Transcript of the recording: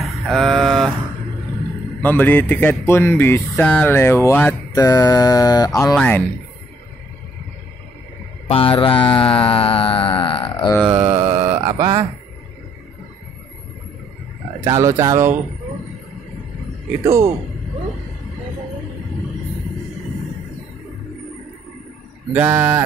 Membeli tiket pun bisa lewat online. Para calo-calo itu nggak.